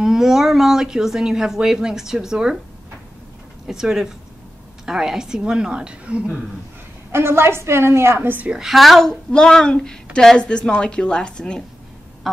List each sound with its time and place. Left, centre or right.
0.0 s speech: centre
3.6 s speech: centre
7.1 s a woman's voice: right
8.5 s a woman's voice: centre